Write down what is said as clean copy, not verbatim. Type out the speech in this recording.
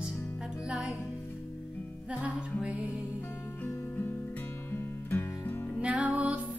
At life that way. But now old